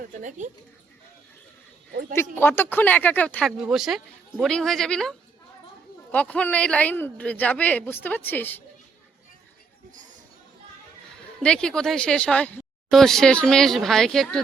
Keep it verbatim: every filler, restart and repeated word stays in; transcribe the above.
নাকি? তুই কতক্ষণ একা একা থাকবি বসে? বোরিং হয়ে যাবি না? কখন এই লাইন যাবে বুঝতে পারছিস? দেখি কোথায় শেষ হয়। তো শেষমেশ ভাইকে একটু।